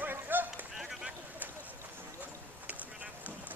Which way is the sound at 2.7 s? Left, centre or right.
Right.